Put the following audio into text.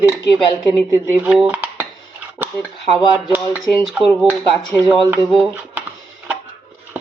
ওদেরকে ব্যালকনিতে দেব, ওদের খাবার জল চেঞ্জ করব, গাছে জল দেব।